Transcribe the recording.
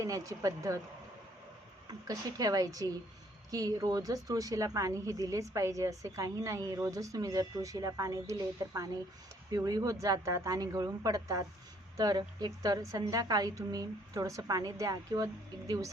देण्याची पद्धत कशी ठेवायची की रोजच तुळशीला पाणी हे दिलेच पाहिजे असे काही नाही. रोजच तुम्ही जर तुळशीला पाणी दिले तर पाने पिवळी होत जातात आणि गळून पडतात. तर एकतर संध्याकाळी तुम्ही थोडंसं पाणी द्या किंवा एक दिवस.